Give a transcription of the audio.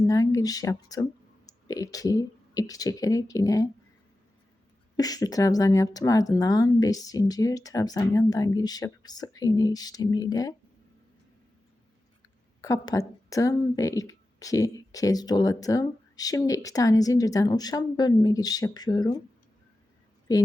Giriş yaptım ve 2 2 çekerek yine üçlü trabzan yaptım. Ardından 5 zincir trabzan yanından giriş yapıp sık iğne işlemiyle kapattım ve 2 kez doladım. Şimdi iki tane zincirden oluşan bölüme giriş yapıyorum. Ve